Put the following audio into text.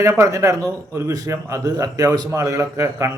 ഞാൻ പറഞ്ഞിട്ടുണ്ടായിരുന്നു ഒരു വിഷയം, അത് അത്യാവശ്യം ആളുകളൊക്കെ.